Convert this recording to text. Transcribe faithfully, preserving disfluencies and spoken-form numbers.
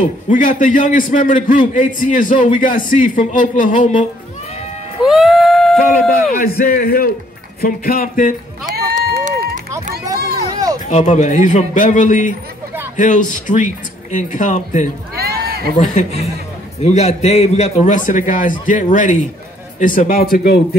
We got the youngest member of the group, eighteen years old. We got C from Oklahoma. Woo! Followed by Isaiah Hill from Compton. I'm from, I'm from Beverly Hills. Oh, my bad. He's from Beverly Hills Street in Compton. Yeah. All right. We got Dave. We got the rest of the guys. Get ready. It's about to go down.